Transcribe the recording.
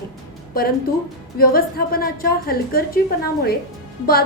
परंतु व्यवस्थापनाच्या हलगर्जीपणामुळे.